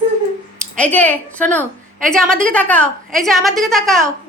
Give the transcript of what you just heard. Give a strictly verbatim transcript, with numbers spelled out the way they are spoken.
এই যে শোনো, এই যে আমার দিকে তাকাও, এই যে আমার দিকে তাকাও।